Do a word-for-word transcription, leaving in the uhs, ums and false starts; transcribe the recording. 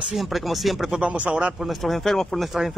Siempre, como siempre, pues vamos a orar por nuestros enfermos, por nuestras enfermas.